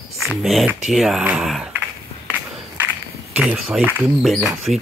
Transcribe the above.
Smettila! Che fai più bella.